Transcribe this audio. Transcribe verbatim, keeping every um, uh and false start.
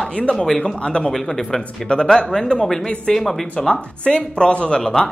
இந்த மொபைலுக்கும் அந்த மொபைலுக்கும் டிஃபரன்ஸ். கிட்டத்தட்ட ரெண்டு மொபைலுமே சேம் அப்படின்னு சொல்லலாம். சேம் ப்ராசஸர்ல தான்.